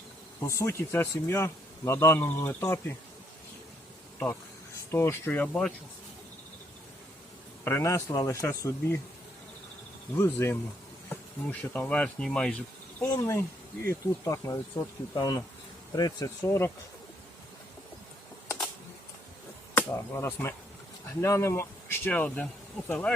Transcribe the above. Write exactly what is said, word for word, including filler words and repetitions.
По суті, ця сім'я на даному етапі, так, з того, що я бачу, принесла лише собі в зиму. Тому що там верхній майже повний, і тут так на відсотків, певно, тридцять-сорок. Так, зараз ми глянемо ще один. Ну, це.